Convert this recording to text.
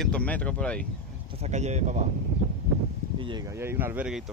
metros por ahí. Esta calle para abajo. Y llega, y hay un albergue y todo.